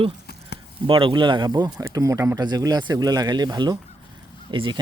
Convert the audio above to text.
বড়গুলো লাগাবো, একটু মোটা মোটা যেগুলো আছে এগুলো লাগাইলে ভালো। এই যে।